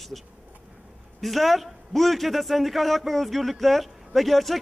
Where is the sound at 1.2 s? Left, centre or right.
Centre.